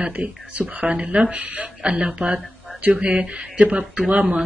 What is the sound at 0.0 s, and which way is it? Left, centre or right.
Speech, right.